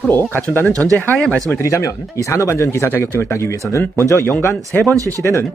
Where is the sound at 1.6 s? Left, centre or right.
Left.